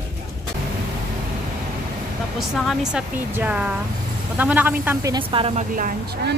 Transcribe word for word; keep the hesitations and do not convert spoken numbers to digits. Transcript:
Tapos na kami sa Pizza. Punta muna kaming Tampines para mag-lunch. Ano?